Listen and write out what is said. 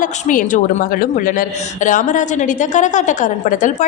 லட்சுமி என்ற ஒரு மகளும் உள்ளனர். ராமராஜன் நடித்த கரகாட்டக்காரன் படத்தில்.